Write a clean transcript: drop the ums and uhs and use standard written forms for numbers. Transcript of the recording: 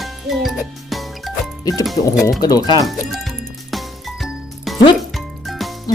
เกม เอ้ยจุ๊บโอ้โห กระโดดข้าม ฟึบ